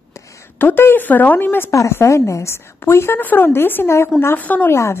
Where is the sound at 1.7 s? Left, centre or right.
Left.